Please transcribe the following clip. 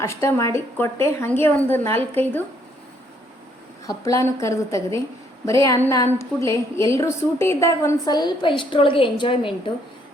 ಅಷ್ಟ ಮಾಡಿ ಕೊಟ್ಟೆ. ಹಾಗೆ ಒಂದು ನಾಲ್ಕೈದು ಹಪ್ಪಳನೂ ಕರೆದು ತೆಗೆದೆ. ಬರೀ ಅನ್ನ ಅಂದ ಕೂಡಲೇ ಎಲ್ಲರೂ ಸೂಟಿ ಇದ್ದಾಗ ಒಂದು ಸ್ವಲ್ಪ ಇಷ್ಟರೊಳಗೆ ಎಂಜಾಯ್ಮೆಂಟು.